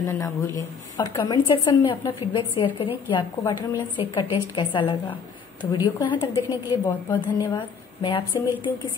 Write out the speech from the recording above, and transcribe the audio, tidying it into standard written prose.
ना भूलें और कमेंट सेक्शन में अपना फीडबैक शेयर करें कि आपको वाटरमेलन शेक का टेस्ट कैसा लगा। तो वीडियो को यहाँ तक देखने के लिए बहुत बहुत धन्यवाद। मैं आपसे मिलती हूँ किसी।